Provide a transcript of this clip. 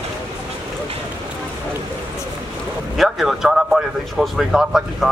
Իհարկե, ճանապարհի հետ ինչ խոսում ենք արտաքին։